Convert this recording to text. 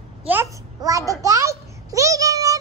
Yes, what the guys?